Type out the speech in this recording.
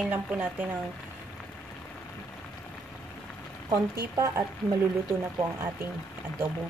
Lang po natin ng konti pa at maluluto na po ang ating adobong.